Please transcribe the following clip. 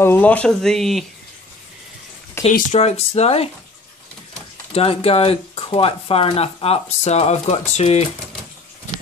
A lot of the keystrokes though don't go quite far enough up, so I've got to